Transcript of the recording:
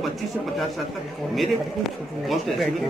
25 से 50 साल तक मेरे कॉन्स्टिट्यूएंसी में।